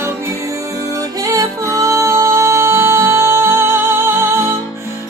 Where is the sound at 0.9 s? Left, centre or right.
Right.